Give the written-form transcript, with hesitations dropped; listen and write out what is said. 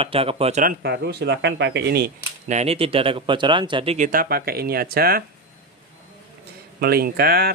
Ada kebocoran baru silahkan pakai ini. Nah, ini tidak ada kebocoran, jadi kita pakai ini aja, melingkar.